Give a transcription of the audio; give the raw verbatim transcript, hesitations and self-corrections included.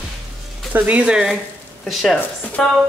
So these are the shelves. So